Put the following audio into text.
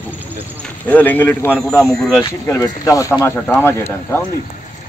ఏదో లెంగులు ఇటుకు అనుకుంటే ఆ ముగ్గురు కలిసి ఇటుకలు పెట్టి తమాషా డ్రామా చేయడానికి ఉంది.